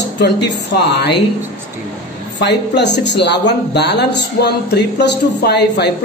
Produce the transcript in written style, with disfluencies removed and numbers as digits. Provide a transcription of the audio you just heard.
25, 5 plus 6 11, balance 1, 3 plus 2 5, 5.